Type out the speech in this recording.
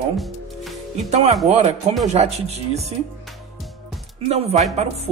Bom, então agora, como eu já te disse, não vai para o